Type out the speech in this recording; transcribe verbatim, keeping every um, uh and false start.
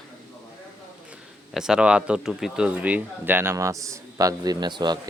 এছাড়াও আতর, টুপি, তসবি, জায়নামাজ, পাগড়ি, মেসোয়াক।